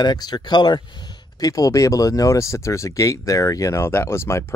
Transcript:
Extra color. People will be able to notice that there's a gate there. You know, that was my